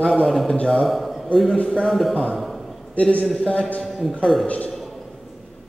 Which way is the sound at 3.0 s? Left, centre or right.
Left.